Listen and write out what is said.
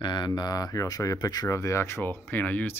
And here I'll show you a picture of the actual paint I used